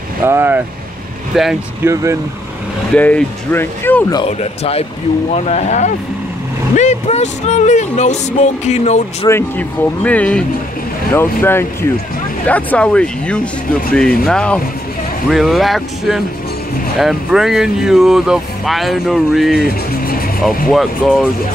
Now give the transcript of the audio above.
All right, Thanksgiving Day drink. You know the type you want to have. Me personally, no smoky, no drinky for me. No thank you. That's how it used to be. Now, relaxing and bringing you the finery of what goes